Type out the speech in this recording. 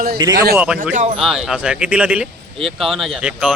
दिली का भाऊ आपण जोडी? हा. असं आहे. कितीला दिली? 51,000. 51.